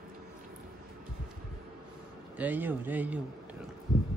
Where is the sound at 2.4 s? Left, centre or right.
Centre.